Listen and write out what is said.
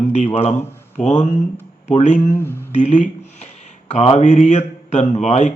வளம் பொழிந்திலி காவிரியத் தன் வாய்.